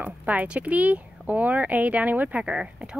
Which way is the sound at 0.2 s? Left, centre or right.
Right.